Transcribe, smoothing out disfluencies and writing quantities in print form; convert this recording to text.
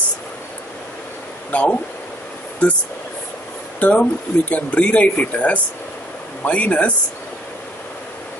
Now this term we can rewrite it as minus.